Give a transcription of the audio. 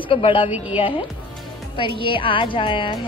इसको बड़ा भी किया है, पर ये आज आया है।